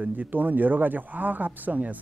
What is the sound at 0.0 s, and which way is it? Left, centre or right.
Speech, right.